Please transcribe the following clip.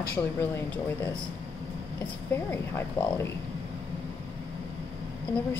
Actually really enjoy this. It's very high quality. And there were